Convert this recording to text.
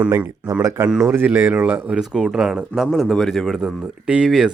ഉണ്ടെങ്കിൽ നമ്മുടെ കണ്ണൂർ ജില്ലയിലുള്ള ഒരു സ്കൂട്ടറാണ് നമ്മളിന്ന് പരിചയപ്പെടുത്തുന്നത്. TVS.